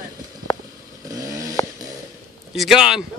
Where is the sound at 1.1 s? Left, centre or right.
Centre.